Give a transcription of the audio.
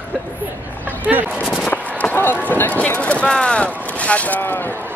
Oh, chicken kebab, hot dog.